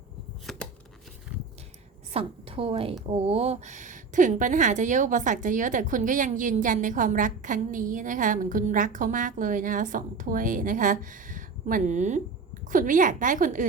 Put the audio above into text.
สองถ้วย โอ้ ถึงปัญหาจะเยอะอุปสรรคจะเยอะแต่คุณก็ยังยืนยันในความรักครั้งนี้นะคะ เหมือนคุณรักเขามากเลยนะคะสองถ้วยนะคะ เหมือนคุณไม่อยากได้คนอื่น